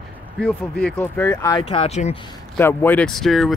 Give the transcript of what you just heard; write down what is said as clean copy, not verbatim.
Beautiful vehicle, very eye-catching. That white exterior with